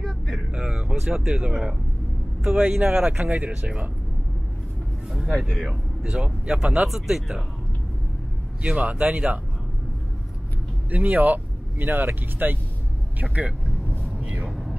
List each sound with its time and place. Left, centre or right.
0.5 s a sound: centre
1.5 s speech: centre
2.4 s speech: right
5.4 s speech: centre
6.0 s speech: right
6.9 s speech: centre
8.6 s speech: right
10.9 s speech: right
13.2 s vehicle: right